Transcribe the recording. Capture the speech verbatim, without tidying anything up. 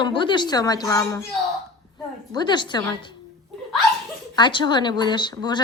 Будеш цьомать маму? Будеш цьомать? А чого не будеш? Бо вже